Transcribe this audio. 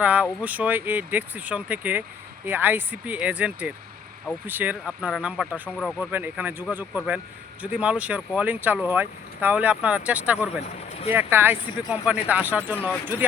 অবশ্যই এই ডেসক্রিপশন থেকে এই আইসিপি এজেন্টের অফিসের আপনারা নাম্বারটা সংগ্রহ করবেন, এখানে যোগাযোগ করবেন। যদি মালয়েশিয়ার কলিং চালু হয় তাহলে আপনারা চেষ্টা করবেন এই একটা আইসিপি কোম্পানিতে আসার জন্য। যদি